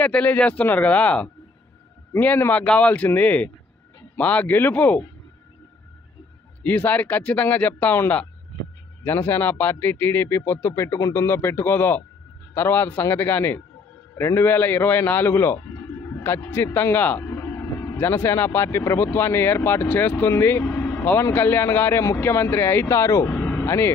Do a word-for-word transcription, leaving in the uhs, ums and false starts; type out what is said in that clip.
తెలియజేస్తున్నారు కదా, ఇంకేంది మాకు కావాల్సింది? మా గెలుపు ఈసారి ఖచ్చితంగా చెప్తా ఉండా. జనసేన పార్టీ టీడీపీ పొత్తు పెట్టుకుంటుందో పెట్టుకోదో తర్వాత సంగతి, కానీ రెండు వేల ఇరవై నాలుగులో ఖచ్చితంగా జనసేన పార్టీ ప్రభుత్వాన్ని ఏర్పాటు చేస్తుంది. పవన్ కళ్యాణ్ గారే ముఖ్యమంత్రి అవుతారు అని.